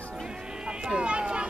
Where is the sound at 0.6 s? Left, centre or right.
Right.